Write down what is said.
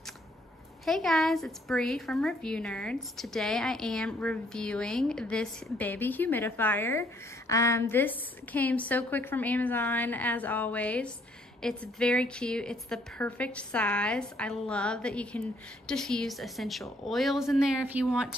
Hey guys, it's Bree from Review Nerdz. Today I am reviewing this baby humidifier. This came so quick from Amazon, as always. It's very cute. It's the perfect size. I love that you can diffuse essential oils in there if you want.